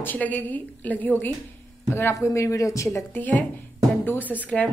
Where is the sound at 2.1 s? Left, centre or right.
Left.